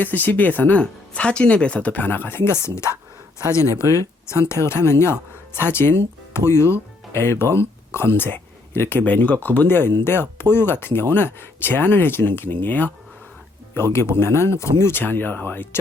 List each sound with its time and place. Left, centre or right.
0.0 s speech: left
4.3 s speech: left
13.7 s speech: left